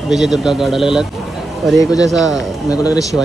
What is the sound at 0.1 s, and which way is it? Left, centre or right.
A man's voice, centre.